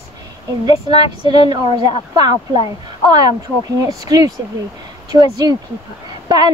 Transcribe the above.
Is this an accident or is it a foul play? I am talking exclusively to a zookeeper, Ben.